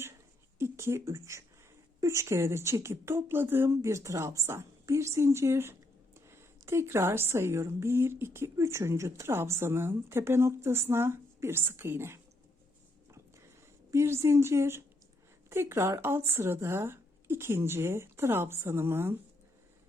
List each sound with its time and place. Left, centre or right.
0.6 s a woman's voice: right
13.1 s a sound: right
13.9 s a woman's voice: right